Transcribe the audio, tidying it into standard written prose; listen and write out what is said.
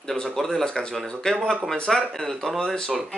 De los acordes de las canciones. Ok, vamos a comenzar en el tono de sol.